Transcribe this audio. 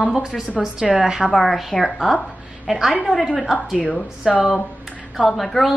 Hanboks are supposed to have our hair up, and I didn't know how to do an updo, so called my girl